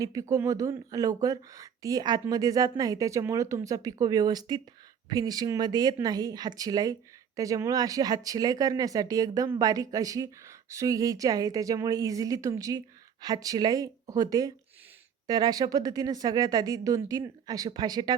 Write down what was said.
पिकोमधून लवकर ती आतमध्ये जात नाही, त्याच्यामुळं तुमचा पिको व्यवस्थित फिनिशिंगमध्ये येत नाही हातशिलाई. त्याच्यामुळं अशी हातशिलाई करण्यासाठी एकदम बारीक अशी सुई घ्यायची आहे, त्याच्यामुळे इझिली तुमची हातशिलाई होते. तर अशा पद्धतीनं सगळ्यात आधी 2-3 असे फासे टाक.